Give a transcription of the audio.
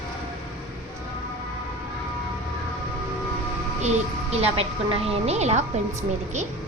ఇలా పెట్టుకున్న హెయిర్ని ఇలా పెన్స్ మీదకి.